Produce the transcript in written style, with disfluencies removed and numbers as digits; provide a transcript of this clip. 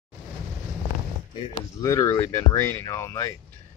It has literally been raining all night.